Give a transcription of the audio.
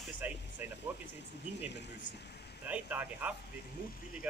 Seitens seiner Vorgesetzten hinnehmen müssen. 3 Tage Haft wegen mutwilliger